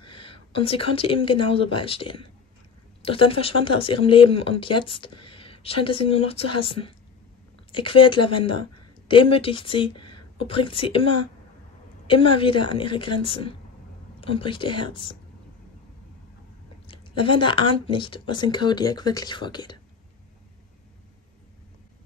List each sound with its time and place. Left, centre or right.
0.3 s speech: centre
16.8 s speech: centre